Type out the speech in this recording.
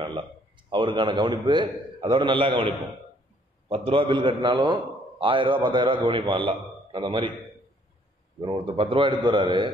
நல்லா அவருக்கான கவனிப்பு அதோட நல்லா கவனிப்போம். 10 ரூபா பில் கட்டினாலும் 1000 ரூபா 10,000 ரூபா கவனிப்பான் அல்ல. அந்த மாதிரி இவன் ஒருத்தர் 10 ரூபா எடுத்து வர்றாரு.